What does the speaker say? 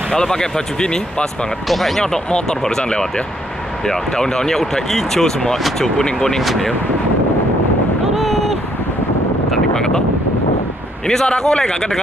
Kalau pakai baju gini pas banget. Kok kayaknya ada motor barusan lewat ya. Ya, daun-daunnya udah hijau semua, hijau kuning-kuning gini ya. Aduh, cantik banget toh. Ini suaraku lek gak kedengaran.